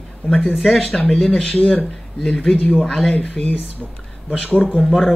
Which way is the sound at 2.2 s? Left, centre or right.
Centre.